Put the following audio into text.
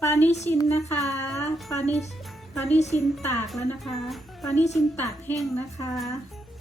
ปลานิชินนะคะปลานิชินตากแล้วนะคะปลานิชินตากแห้งนะคะ